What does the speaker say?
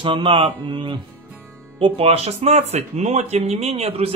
На Oppo A16, но тем не менее, друзья,